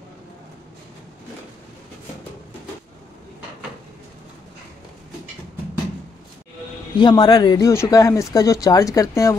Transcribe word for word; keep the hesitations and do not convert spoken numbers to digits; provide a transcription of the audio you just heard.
ये हमारा रेडी हो चुका है। हम इसका जो चार्ज करते हैं।